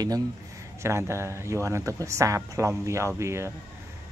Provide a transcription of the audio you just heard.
ហ្នឹងច្រើនតែយកអាហ្នឹងទៅប្រសាទផ្លុំវាឲ្យវា។